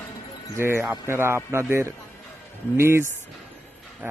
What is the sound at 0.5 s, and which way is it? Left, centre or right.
Speech, right.